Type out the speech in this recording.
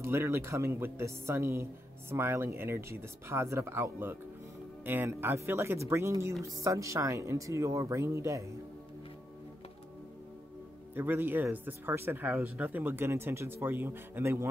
Literally coming with this sunny, smiling energy, this positive outlook. And I feel like it's bringing you sunshine into your rainy day. It really is. This person has nothing but good intentions for you, and they want